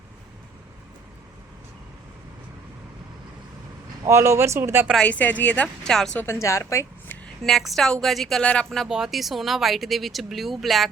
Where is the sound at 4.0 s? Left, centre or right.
Right.